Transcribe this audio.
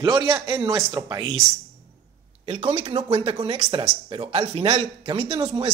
Gloria en nuestro país. El cómic no cuenta con extras, pero al final Kamite nos muestra